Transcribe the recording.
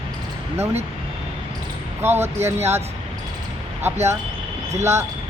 नवनीत काँवत यांनी आज आपल्या जिल्हा.